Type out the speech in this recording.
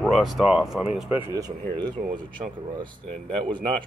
Rust off. I mean, especially this one here. This one was a chunk of rust, and that was not